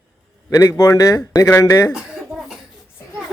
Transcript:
వెనక్కి పోండి, వెనక్కి రండి.